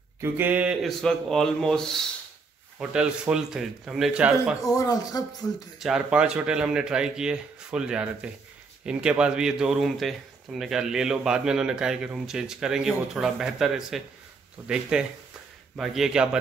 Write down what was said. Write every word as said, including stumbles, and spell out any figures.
क्योंकि इस वक्त almost hotel full थे। हमने चार पाँच ओवरऑल सब फुल थे, चार पांच होटल हमने ट्राई किए, फुल जा रहे थे। इनके पास भी ये दो रूम थे, तुमने कहा ले लो, बाद में उन्होंने कहा कि रूम चेंज करेंगे, वो थोड़ा बेहतर है इससे, तो देखते हैं। बाकी ये क्या।